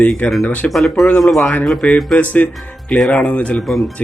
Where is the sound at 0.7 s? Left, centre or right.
Centre.